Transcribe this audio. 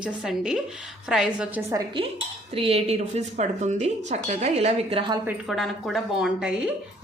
Inches అండి. Price వచ్చేసరికి 380 rupees పడుతుంది. చక్కగా ఇలా విగ్రహాలు పెట్టుకోవడానికి కూడా బాగుంటాయి.